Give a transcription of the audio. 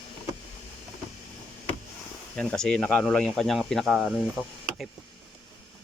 Yan kasi nakaano lang yung kanyang pinaka ano nito, takip.